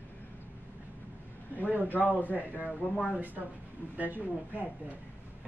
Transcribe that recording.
Where your drawers at, girl? Where Marley stuff that you won't pack that?